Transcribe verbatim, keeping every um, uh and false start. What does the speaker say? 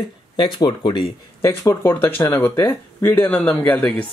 Export ಕೊಡಿ. Export ಕೊಟ್ಟ ತಕ್ಷಣ ಏನಾಗುತ್ತೆ, ವಿಡಿಯೋನ ನಮ್ಮ ಗ್ಯಾಲರಿಗೆ.